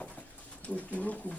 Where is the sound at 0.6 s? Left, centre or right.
Left.